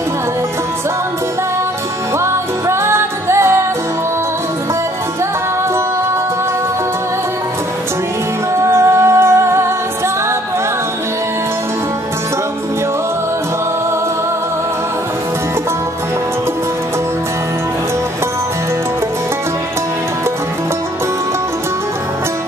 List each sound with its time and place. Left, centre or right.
2.1 s music: right
8.5 s music: right